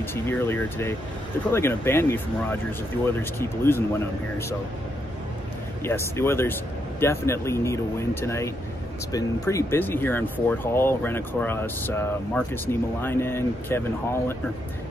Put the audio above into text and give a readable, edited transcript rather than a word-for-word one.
TV earlier today. They're probably going to ban me from Rogers if the Oilers keep losing when I'm here. So, yes, the Oilers definitely need a win tonight. It's been pretty busy here in Fort Hall. Ran across Marcus Niemelainen, Kevin Holland, or